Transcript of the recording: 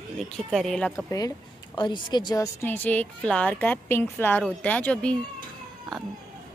देखिए करेला का पेड़, और इसके जस्ट नीचे एक फ्लावर का है, पिंक फ्लावर होता है जो अभी।